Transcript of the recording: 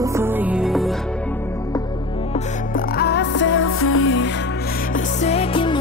For you, but I fell free the second.